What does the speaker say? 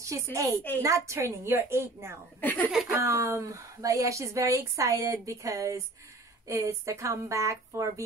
She's 8, not turning. You're 8 now. But yeah, she's very excited because it's the comeback for